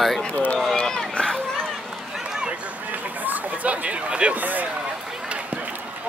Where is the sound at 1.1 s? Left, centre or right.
Centre.